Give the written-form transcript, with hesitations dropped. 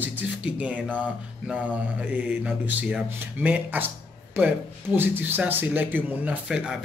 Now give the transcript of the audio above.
Pozitif ki genyen nan dosye a. Men aspè pozitif sa, se lè ke moun nan fè l avèk.